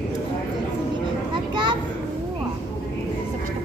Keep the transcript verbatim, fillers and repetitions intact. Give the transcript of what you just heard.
Я тебе покажу.